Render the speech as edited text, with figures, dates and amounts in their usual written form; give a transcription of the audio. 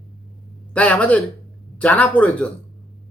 তাই আমাদের জানা প্রয়োজন।